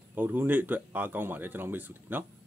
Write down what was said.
ဗုဒ္ဓဟူးနေ့အတွက်အားကောင်းပါတယ်ကျွန်တော်မိတ်ဆွေတွေနော်။